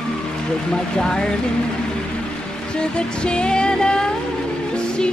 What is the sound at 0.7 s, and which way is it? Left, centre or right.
Music, centre.